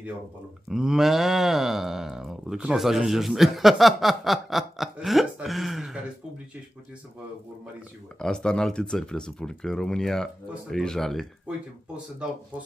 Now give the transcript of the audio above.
De euro pe lună. Mamă, de când o să ajungem și noi? Astea statistici care sunt publice și puteți să vă urmăriți și voi. Asta în alte țări, presupun, că în România e jale. Uite, pot să dau, pot.